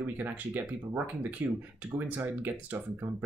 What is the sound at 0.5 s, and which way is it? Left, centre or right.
Speech, right.